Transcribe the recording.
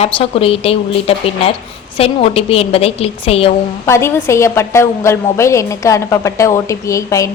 Captcha குறியீட்டை உள்ளிட்ட பின்னர் சென்ட் OTP என்பதை கிளிக் செய்யவும். பதிவு செய்யப்பட்ட உங்கள் மொபைல் எண்ணுக்கு அனுப்பப்பட்ட OTPயை.